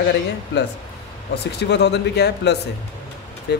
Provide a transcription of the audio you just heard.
करेंगे? प्लस। और 64,000 भी क्या है? प्लस है।